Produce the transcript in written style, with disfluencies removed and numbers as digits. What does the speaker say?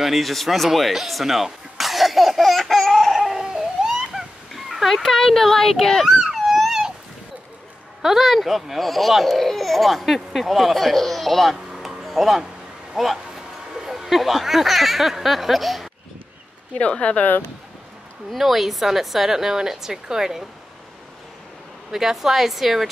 And he just runs away, so no. I kind of like it. Hold on. Hold on. Hold on. Hold on, hold on. Hold on. Hold on. Hold on. Hold on. You don't have a noise on it, so I don't know when it's recording. We got flies here. We're